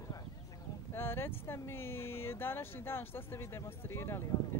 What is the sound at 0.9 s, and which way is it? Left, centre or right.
Speech, left.